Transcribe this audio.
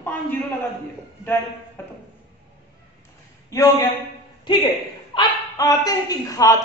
5 0 लगा दीजिएगा, डायरेक्ट खत्म, ये हो गया। ठीक है, अब आते हैं कि घात।